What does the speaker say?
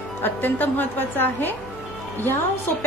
अत्यंत महत्त्वाचं आहे. ह्या सोप्या.